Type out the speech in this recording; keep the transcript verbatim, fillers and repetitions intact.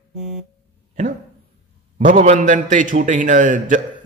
है ना। भव बंधन ते छूटे ही न।